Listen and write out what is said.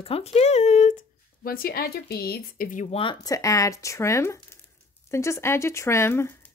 Look how cute. Once you add your beads, if you want to add trim, then just add your trim.